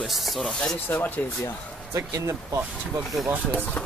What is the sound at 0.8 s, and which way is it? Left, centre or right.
Speech, left.